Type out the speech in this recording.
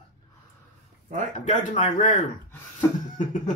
Right. I'm going to my room.